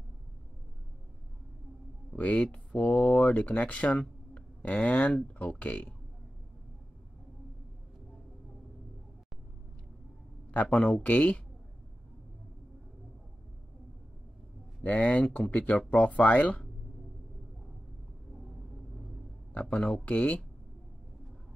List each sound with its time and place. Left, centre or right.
2.1 s speech: left
10.5 s speech: left
14.8 s speech: left
19.5 s speech: left